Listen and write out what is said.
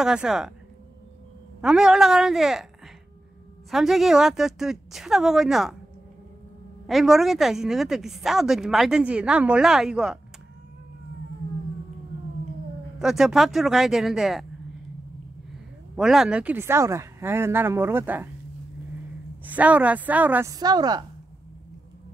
올라가서 나무에 올라가는데 삼색이 와 또 쳐다보고 있노. 에이 모르겠다. 너희들 싸우든지 말든지 난 몰라. 이거 또 저 밥 주러 가야 되는데 몰라. 너끼리 싸우라. 아유 나는 모르겠다. 싸우라 싸우라 싸우라.